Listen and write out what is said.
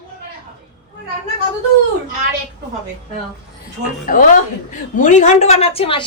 রান্না কত দূর? আর একটু হবে। ও মুড়ি ঘন্ট বানাচ্ছে মাসি।